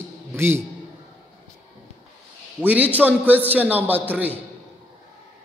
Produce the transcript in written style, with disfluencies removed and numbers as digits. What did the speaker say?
B. We reach on question number 3.